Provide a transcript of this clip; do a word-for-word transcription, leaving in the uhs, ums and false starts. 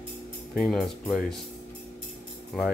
Peanuts Place. Like.